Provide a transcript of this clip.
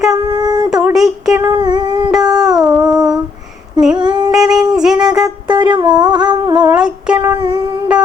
തുടിക്കണുണ്ടോ? നിന്റെ നെഞ്ചിനകത്തൊരു മോഹം മുളയ്ക്കണുണ്ടോ?